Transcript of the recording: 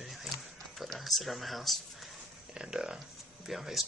Anything but sit around my house and be on Facebook.